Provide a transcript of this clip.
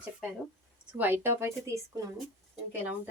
చెప్పారు. So white top అయితే తీసుకున్నాను. దీనికి ఎలా ఉంటుంది?